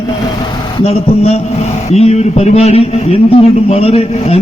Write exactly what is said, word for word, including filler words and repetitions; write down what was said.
നടത്തുന്ന ഈ ഒരു പരിപാടി എന്തുകൊണ്ടും വളരെ.